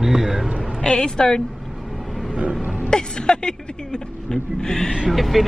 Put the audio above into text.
New Year. Hey, his turn. Exciting. If